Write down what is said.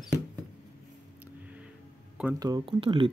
¿Cuántos litros?